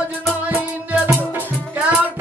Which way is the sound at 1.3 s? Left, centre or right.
Centre.